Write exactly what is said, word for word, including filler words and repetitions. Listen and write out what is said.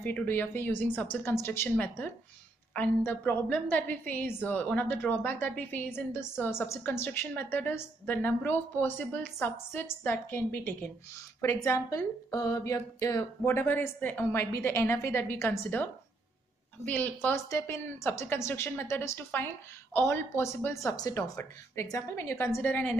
F A to D F A using subset construction method. And the problem that we face, uh, one of the drawback that we face in this uh, subset construction method is the number of possible subsets that can be taken. For example, uh, we are uh, whatever is the uh, might be the N F A that we consider, we'll first step in subset construction method is to find all possible subset of it. For example, when you consider an N